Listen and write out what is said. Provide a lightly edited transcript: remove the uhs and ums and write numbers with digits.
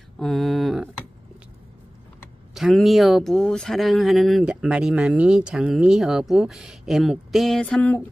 장미허브 사랑하는 마리마미 장미허브 애목대.